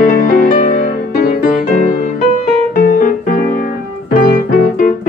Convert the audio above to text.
(no speech)